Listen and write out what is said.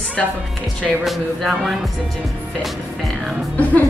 Stuff. Okay, should I remove that one because it didn't fit the fam?